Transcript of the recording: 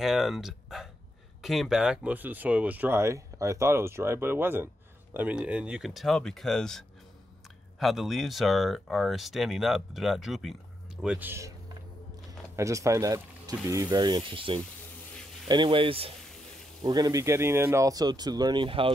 And came back, most of the soil was dry. I thought it was dry, but it wasn't. I mean, and you can tell because how the leaves are standing up, they're not drooping, which I just find that to be very interesting. Anyways, we're going to be getting in also to learning how